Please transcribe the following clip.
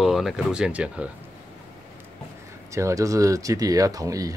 那个路线检核，检核就是基地也要同意。